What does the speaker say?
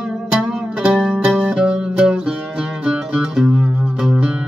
(no speech)